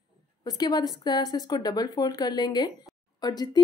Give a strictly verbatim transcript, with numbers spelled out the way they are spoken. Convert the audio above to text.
उसके बाद इस तरह से इसको डबल फोल्ड कर लेंगे और जितनी।